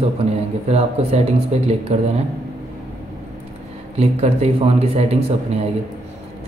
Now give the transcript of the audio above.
Open हो जाएंगे। फिर आपको सेटिंग्स पे क्लिक कर देना है। क्लिक करते ही फ़ोन की सेटिंग्स ओपन आएगी।